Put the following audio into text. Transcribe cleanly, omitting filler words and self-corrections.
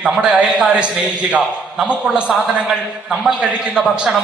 നമ്മുടെ അയൽക്കാരെ സ്നേഹിക്കുക. നമുക്കുള്ള സാധനങ്ങൾ, നമ്മൾ കഴിക്കുന്ന ഭക്ഷണം.